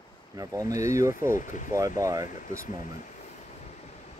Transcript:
Now, if only a UFO could fly by at this moment.